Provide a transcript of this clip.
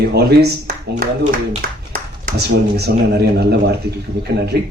Always உங்களை வந்து ஒரு, first of all நீங்கள் சொன்ன நிறைய நல்ல வார்த்தைகளுக்கு மிக்க நன்றி.